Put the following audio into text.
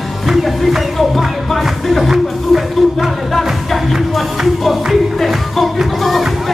Sigue, sigue, no pare, pare, sigue, sube, sube, tú dale, dale, que aquí no es imposible. Con Cristo somos.